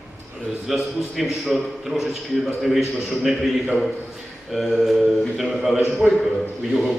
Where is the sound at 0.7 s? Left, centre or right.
Centre.